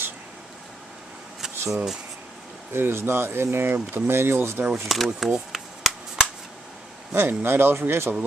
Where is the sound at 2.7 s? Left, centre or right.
Right.